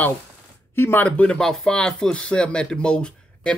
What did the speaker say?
He might have been about 5'7" at the most. And